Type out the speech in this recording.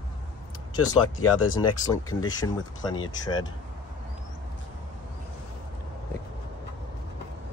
Just like the others, in excellent condition with plenty of tread.